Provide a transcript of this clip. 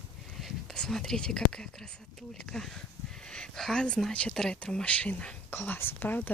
Посмотрите, какая красотулька. Х значит ретро-машина. Класс, правда?